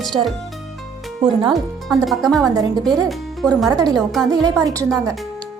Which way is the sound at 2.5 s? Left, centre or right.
Centre.